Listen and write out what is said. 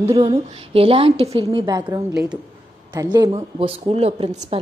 అందులోనూ ఎలాంటి ఫిల్మీ బ్యాక్గ్రౌండ్ లేదు. తల్లేమో ఓ స్కూల్లో ప్రిన్సిపల్.